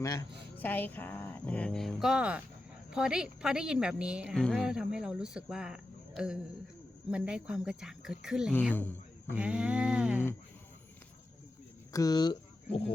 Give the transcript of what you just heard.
ไหม ใช่ค่ะนะคะ โอ้ ก็พอได้ยินแบบนี้นะคะก็ทำให้เรารู้สึกว่า เออ มันได้ความกระจ่างเกิดขึ้นแล้ว คือโอ้โห